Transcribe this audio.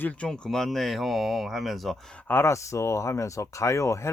좀 그만내 형 하면서 알았어 하면서 가요.